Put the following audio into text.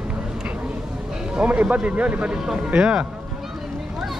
Oh, may iba din yun, iba din to. Yeah.